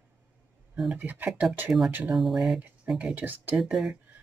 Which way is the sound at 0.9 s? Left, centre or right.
Right.